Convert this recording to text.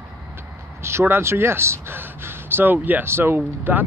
Short answer, yes. So yeah, so that